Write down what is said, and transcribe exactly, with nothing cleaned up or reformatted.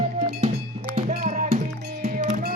मेंढा राखी.